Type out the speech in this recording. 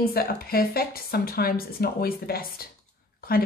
Things that are perfect, sometimes it's not always the best kind of.